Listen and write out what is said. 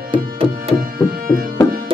(no speech)